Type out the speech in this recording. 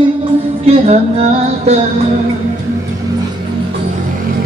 Kehangatan.